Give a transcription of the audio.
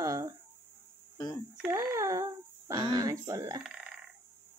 ଛଅ, ପାଞ୍ଚ ପଡ଼ଲା।